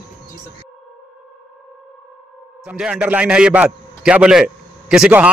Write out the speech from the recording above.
जी sir. समझे? Underline है ये बात। क्या बोले? किसी को?